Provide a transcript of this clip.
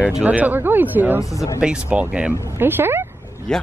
Julia. That's what we're going to. No, this is a baseball game. Are you sure? Yeah.